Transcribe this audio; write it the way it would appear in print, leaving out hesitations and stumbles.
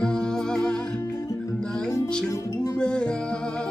Na nchekwube ya.